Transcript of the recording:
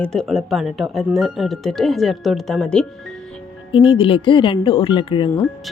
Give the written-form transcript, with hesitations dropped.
ഇത് എളുപ്പമാണ് കേട്ടോ, എന്ന് എടുത്തിട്ട് ചേർത്ത് കൊടുത്താൽ മതി. ഇനി ഇതിലേക്ക് 2 ഉരുളക്കിഴങ്ങും.